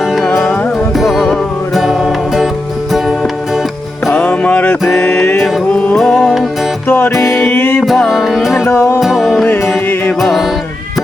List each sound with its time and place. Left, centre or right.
0.0 s music: centre
4.1 s music: left
4.9 s music: centre
6.8 s music: left
7.9 s music: centre
9.9 s music: left
10.2 s music: centre